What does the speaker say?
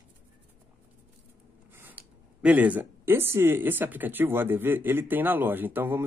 Beleza, esse aplicativo, o ADV, ele tem na loja, então vamos